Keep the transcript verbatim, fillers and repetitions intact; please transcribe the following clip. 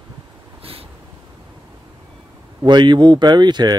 Were you all buried here?